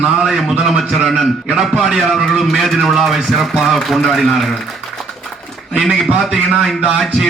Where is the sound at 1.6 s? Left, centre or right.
Centre.